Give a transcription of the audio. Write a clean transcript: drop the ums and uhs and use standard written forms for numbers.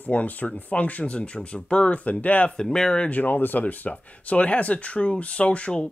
Performs certain functions in terms of birth and death and marriage and all this other stuff. So it has a true social